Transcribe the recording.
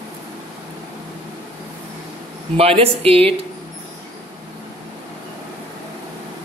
minus 8.